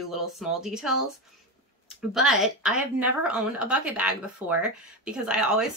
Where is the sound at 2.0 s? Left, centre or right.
Centre.